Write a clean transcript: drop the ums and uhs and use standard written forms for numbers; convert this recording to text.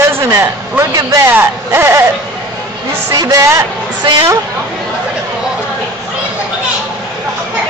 Isn't it? Look at that. You see that, Sam?